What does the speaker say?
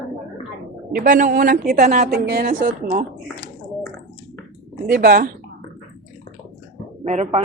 Di ba nung unang kita natin, ganyan ang suot mo? Di ba? Meron pang